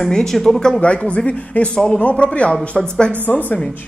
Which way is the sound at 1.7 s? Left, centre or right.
Centre.